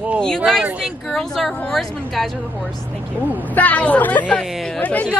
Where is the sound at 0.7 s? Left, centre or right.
Centre.